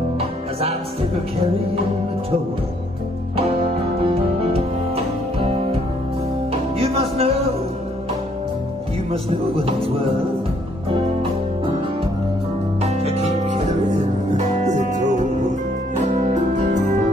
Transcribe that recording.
'Cause I'm still carrying the toll. You must know what it's worth to keep carrying the toll.